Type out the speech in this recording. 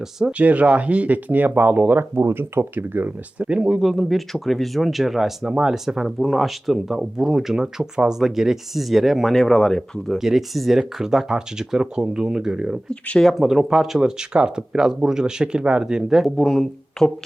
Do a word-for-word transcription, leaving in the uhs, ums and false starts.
Cerrahi tekniğe bağlı olarak burun ucun top gibi görülmesidir. Benim uyguladığım birçok revizyon cerrahisinde maalesef hani burnu açtığımda o burun ucuna çok fazla gereksiz yere manevralar yapıldığı, gereksiz yere kıkırdak parçacıkları konduğunu görüyorum. Hiçbir şey yapmadan o parçaları çıkartıp biraz burun ucuna şekil verdiğimde o burnun top